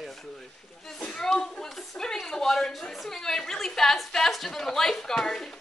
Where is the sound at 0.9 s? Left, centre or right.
Centre.